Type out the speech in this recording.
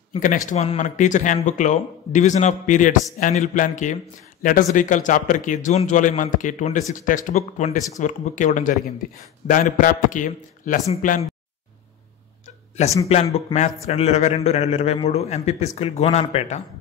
ఇంకా next one మనకి teacher hand బుక్లో division of periods annual ప్లాన్కి letters recall చాప్టర్కి June July మంత్కి 26 text book, 26 work book ఇవ్వడం జరిగింది. దాని ప్రాప్తికి lesson plan book maths 2022-2023 MPP school Gonanpeta.